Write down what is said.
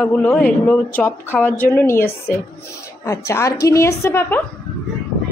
এগুলো চপ খাওয়ার জন্য নিয়ে এসছে। আচ্ছা, আর কি নিয়ে এসছে পাপা?